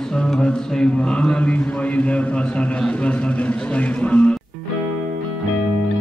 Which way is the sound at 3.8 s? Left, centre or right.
Left.